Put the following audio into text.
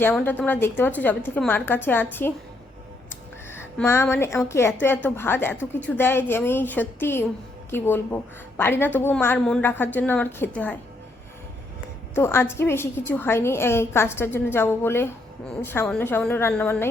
যেমনটা তোমরা দেখতে পাচ্ছ, যবে থেকে মার কাছে আছি, মা মানে আমাকে এত এত ভাত এত কিছু দেয় যে আমি সত্যি কি বলবো পারি না, তবুও মার মন রাখার জন্য আমার খেতে হয়। তো আজকে বেশি কিছু হয়নি, এই কাজটার জন্য যাব বলে সামান্য সামান্য রান্নাবান্নাই।